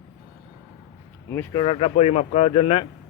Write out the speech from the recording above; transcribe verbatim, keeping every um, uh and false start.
মিষ্টতাটা পরিমাপ করার জন্য।